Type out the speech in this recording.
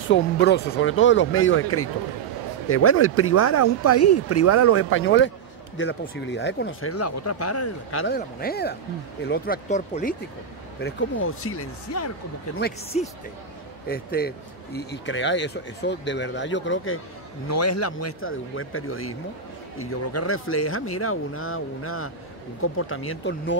Asombroso, sobre todo de los medios escritos. Bueno, el privar a un país, privar a los españoles de la posibilidad de conocer la otra cara de la moneda, el otro actor político. Pero es como silenciar, como que no existe. Y crea eso de verdad yo creo que no es la muestra de un buen periodismo, y yo creo que refleja, mira, un comportamiento no